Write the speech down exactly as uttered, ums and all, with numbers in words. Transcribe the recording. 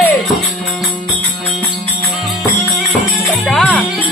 தங்கா.